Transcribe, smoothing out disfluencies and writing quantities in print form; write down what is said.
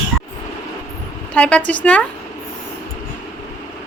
ঠাই পাচ্ছিস না?